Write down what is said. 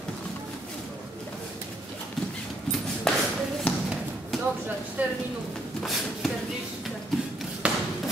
Dobrze, 4 minuty. 40 sekund.